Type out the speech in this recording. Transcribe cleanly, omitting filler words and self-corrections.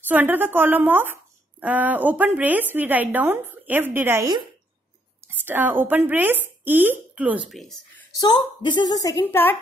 So under the column of open brace, we write down fderive, open brace, E, close brace. So this is the second part.